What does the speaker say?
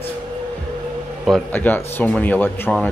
But I got so many electronic.